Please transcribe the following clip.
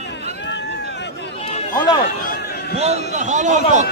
Halol. Bo'ldi, halol.